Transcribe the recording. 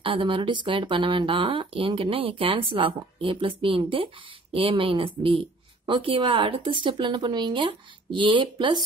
அதை மறுபடியும் ஸ்கொயர் பண்ண வேண்டாம். ஏன்னு கேட்டால் கேன்சல் ஆகும். A plus b into a minus b. ஓகேவா? அடுத்த ஸ்டெப்பில் என்ன பண்ணுவீங்க? ஏ பிளஸ்